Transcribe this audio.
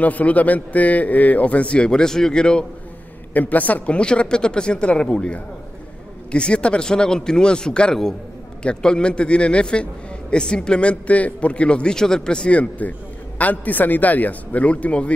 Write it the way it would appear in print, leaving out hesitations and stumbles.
Absolutamente ofensiva. Y por eso yo quiero emplazar con mucho respeto al presidente de la República, que si esta persona continúa en su cargo, que actualmente tiene en F, es simplemente porque los dichos del presidente antisanitarias de los últimos días.